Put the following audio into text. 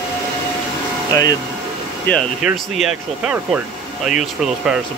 Here's the actual power cord I use for those power